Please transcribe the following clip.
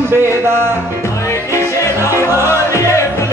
दा।